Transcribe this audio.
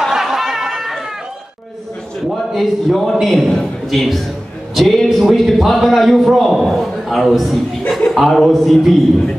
What is your name? James. James, which department are you from? ROCP. ROCP.